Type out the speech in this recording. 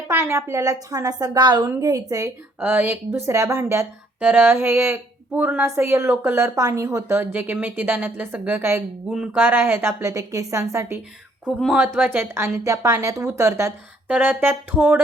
पाणी आपल्याला छान असं गाळून घ्यायचं आहे एक दुसऱ्या भांड्यात. तर हे पूर्ण असं येलो कलर पाणी होतं, जे की मेथीदाण्यातले सगळे काही गुणकार आहेत आपल्या ते केसांसाठी खूप महत्त्वाचे आहेत आणि त्या पाण्यात उतरतात. तर त्यात थोडं.